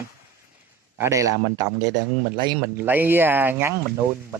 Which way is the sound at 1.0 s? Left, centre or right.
Right.